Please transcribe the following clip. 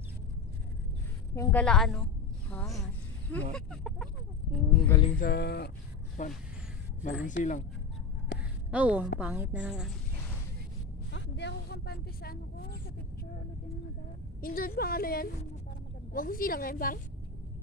Yung gala ano. Hi. Ang galing sa kwan. Bagong silang. Oo, ang pangit na lang. Hindi ako kampante sa ano ko, sa picture. Ulitin mo daw. Yung doon pang ano yan? Wag silang yan, pang.